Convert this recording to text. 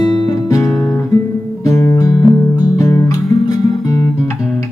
(no speech)